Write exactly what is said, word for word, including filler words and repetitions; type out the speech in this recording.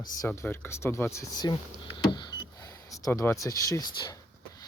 Ось ця дверка сто двадцять сім, сто двадцять шість.